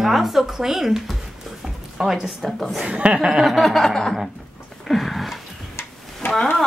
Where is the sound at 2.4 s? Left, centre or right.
Centre.